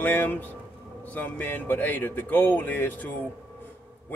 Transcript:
Limbs, some men, but hey, the goal is to